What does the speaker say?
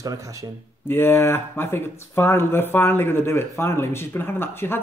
Going to cash in. Yeah, I think it's finally, they're finally going to do it. Finally, I mean, she's been having that. She had.